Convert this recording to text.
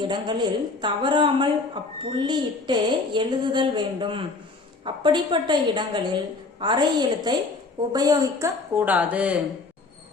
இடங்களில் தவறாமல் அப்புள்ளி இட்டே எழுதுதல் வேண்டும். அப்படிப்பட்ட இடங்களில் அரை எழுத்தை உபயோகிக்க கூடாது.